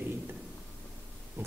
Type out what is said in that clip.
Donc